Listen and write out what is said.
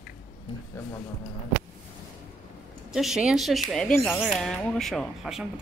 这实验室随便找个人握个手，好像不。